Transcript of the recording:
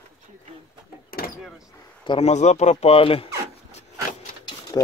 Тормоза пропали.